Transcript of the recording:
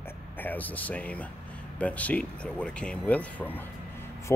Has the same bench seat that it would have came with from.